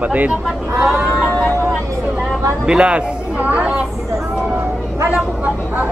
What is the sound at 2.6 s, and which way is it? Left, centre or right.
A man's voice, centre.